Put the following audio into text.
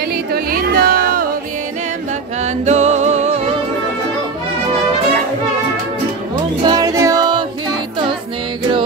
Cielito lindo vienen bajando un par de ojitos negros.